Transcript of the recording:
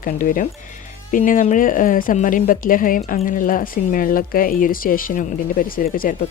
കണ്ടുവരും. പിന്നെ നമ്മൾ summer in Bethlehem അങ്ങനെയുള്ള സിനിമകളിലൊക്കെ ഈ ഒരു സ്റ്റേഷനും ഇതിന്റെ പരിസരമൊക്കെ ചിലപ്പോൾ